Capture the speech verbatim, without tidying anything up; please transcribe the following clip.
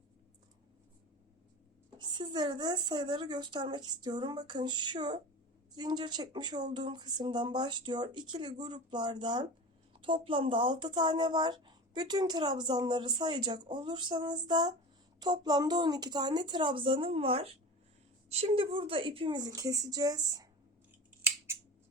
Sizlere de sayıları göstermek istiyorum. Bakın şu zincir çekmiş olduğum kısımdan başlıyor. İkili gruplardan toplamda altı tane var. Bütün trabzanları sayacak olursanız da toplamda on iki tane trabzanım var. Şimdi burada ipimizi keseceğiz.